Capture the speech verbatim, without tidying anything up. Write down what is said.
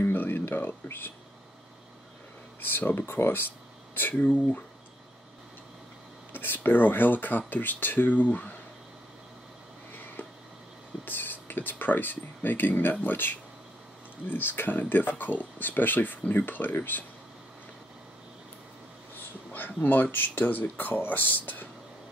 Million dollars. Sub cost two. The Sparrow helicopters two. It gets pricey. Making that much is kind of difficult, especially for new players. So how much does it cost?